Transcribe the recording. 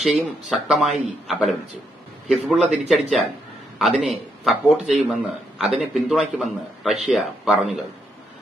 റഷ്യയും ശക്തമായി അപലപിച്ചു. ഹിസ്ബുള്ള തിരിച്ചടിച്ചാൽ അതിനെ സപ്പോർട്ട് ചെയ്യുമെന്ന്, അതിനെ പിന്തുണയ്ക്കുമെന്ന് റഷ്യ പറഞ്ഞു കഴിഞ്ഞു.